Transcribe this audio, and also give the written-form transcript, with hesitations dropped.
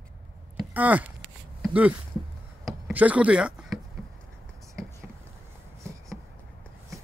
1, 2. Je laisse compter, hein.